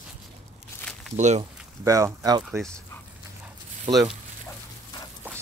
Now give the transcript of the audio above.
Blue. Belle, out, please. Blue.